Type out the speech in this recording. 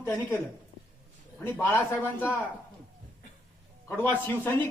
त्यांनी केलं आणि बाळासाहेबांचा कडवा शिवसैनिक.